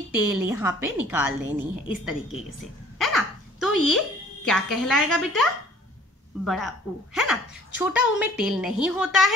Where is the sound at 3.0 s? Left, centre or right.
Centre.